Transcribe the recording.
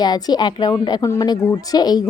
আছি। এক রাউন্ড এখন মানে ঘুরছে এই।